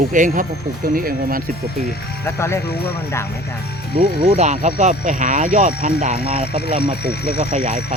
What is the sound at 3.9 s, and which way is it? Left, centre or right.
Speech, right.